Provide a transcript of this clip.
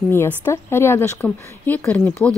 Место рядышком, и корнеплоды.